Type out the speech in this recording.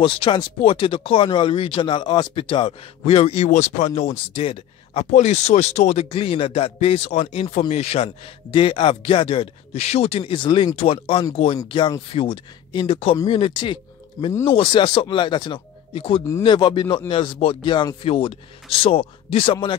Was transported to Cornwall Regional Hospital, where he was pronounced dead. A police source told the Gleaner that based on information they have gathered, the shooting is linked to an ongoing gang feud in the community. Me know say something like that, you know. It could never be nothing else but gang feud. So this a man.